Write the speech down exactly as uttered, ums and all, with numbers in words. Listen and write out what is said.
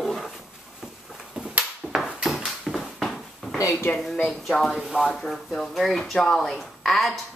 They didn't make Jolly Roger feel very jolly at